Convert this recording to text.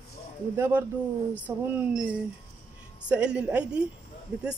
وده برضو صابون سائل للأيدي.